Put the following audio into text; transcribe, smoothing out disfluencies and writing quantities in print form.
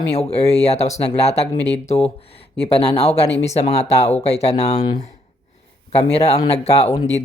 Mi og area, tapos naglatag mi didto, gipananaw gani mi sa mga tao kay kanang kamera ang nagkaon didto.